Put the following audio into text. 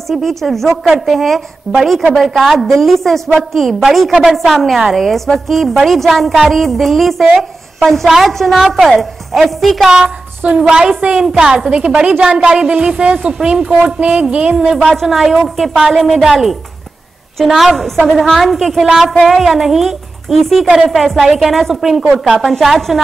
इसी बीच रुख करते हैं बड़ी खबर का। दिल्ली से इस वक्त की बड़ी खबर सामने आ रही है। इस वक्त की बड़ी जानकारी दिल्ली से, पंचायत चुनाव पर एससी का सुनवाई से इनकार। तो देखिए बड़ी जानकारी दिल्ली से, सुप्रीम कोर्ट ने गेंद निर्वाचन आयोग के पाले में डाली। चुनाव संविधान के खिलाफ है या नहीं, ईसी करे फैसला, ये कहना है सुप्रीम कोर्ट का। पंचायत चुनाव।